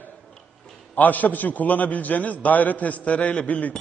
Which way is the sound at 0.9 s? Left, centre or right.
Left.